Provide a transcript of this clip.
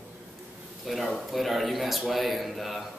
Played our UMass way, and.